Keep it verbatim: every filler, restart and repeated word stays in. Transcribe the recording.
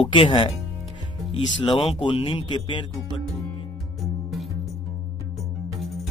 ठोके हैं। इस लवंग को नीम के पेड़ के ऊपर ठोके।